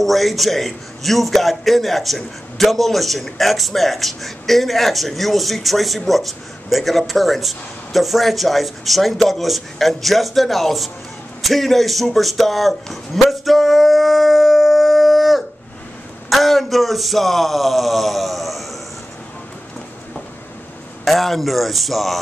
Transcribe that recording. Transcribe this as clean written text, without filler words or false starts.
Rage 8, you've got In Action, Demolition, X-Max. In action, you will see Traci Brooks make an appearance. The franchise, Shane Douglas, and just announced TNA superstar, Mr. Anderson. Anderson.